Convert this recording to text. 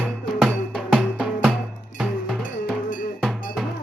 (no speech)